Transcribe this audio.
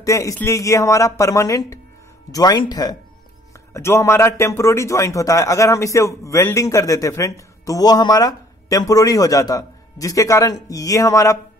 हैं, इसलिए ये हमारा परमानेंट ज्वाइंट है। जो हमारा टेम्पोररी ज्वाइंट होता है, अगर हम इसे वेल्डिंग कर देते फ्रेंड तो वो हमारा टेम्पोररी हो जाता, जिसके कारण ये हमारा